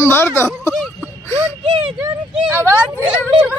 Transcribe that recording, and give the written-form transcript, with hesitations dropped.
भर दो।